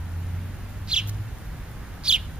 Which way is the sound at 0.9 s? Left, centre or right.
Right.